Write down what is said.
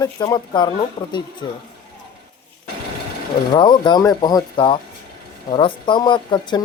ચમત્કારનું પ્રતીક છે. રવ ગામે પહોંચતા રસ્તામાં કચ્છની.